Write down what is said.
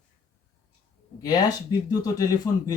Gas, বিদ্যুৎ ও telephone bill.